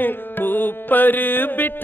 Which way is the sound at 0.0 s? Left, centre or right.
Left.